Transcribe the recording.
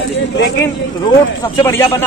लेकिन रोड सबसे बढ़िया बना।